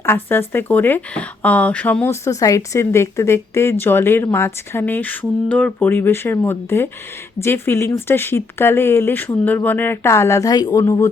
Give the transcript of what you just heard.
আস্তে আস্তে করে সমস্ত সাইট সিন দেখতে দেখতে জলের মাঝখানে সুন্দর পরিবেশের মধ্যে যে ফিলিংসটা শীতকালে এলে সুন্দরবনের একটা আলাদাই অনুভূতি।